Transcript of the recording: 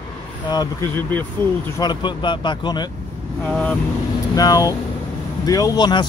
because you'd be a fool to try to put that back on it. Now, the old one has